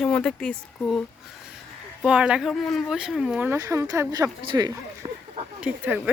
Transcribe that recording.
মধ্যে একটি স্কুল, পড়ালেখা মন বসে, মনও শান্ত থাকবে, সব কিছুই ঠিক থাকবে।